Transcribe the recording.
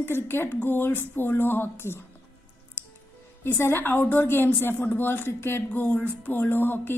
Cricket, golf, polo, hockey, ये सारे outdoor games है। Football, cricket, golf, polo, hockey.